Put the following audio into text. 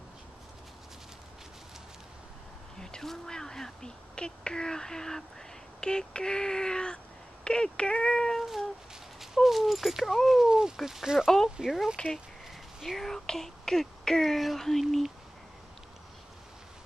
You're doing well, Happy. Good girl, Hap. Good girl. Good girl. Oh, good girl. Oh, good girl. Oh, you're okay. You're okay. Good girl, honey.